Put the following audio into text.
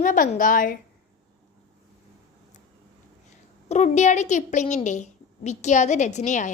Bengal. Rudyard കിപ്ലിങ്ങിന്റെ വിഖ്യാത രചനയായ.